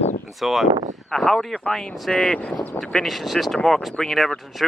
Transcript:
and so on. How do you find, say, the finishing system works, bringing everything through?